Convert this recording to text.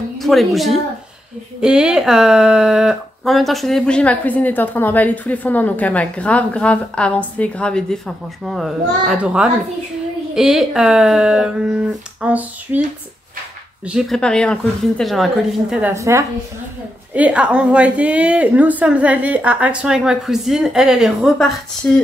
Pour les bougies. Et en même temps que je faisais les bougies, ma cousine était en train d'emballer tous les fondants. Donc elle m'a grave, grave avancé, grave aidé. Enfin franchement, adorable. Et ensuite, j'ai préparé un colis Vinted. J'avais un colis Vinted à faire et à envoyer. Nous sommes allés à Action avec ma cousine. Elle, elle est repartie.